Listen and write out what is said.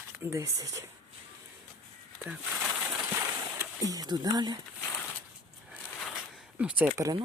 10. Так. І йду далі. Ну, це я переношу.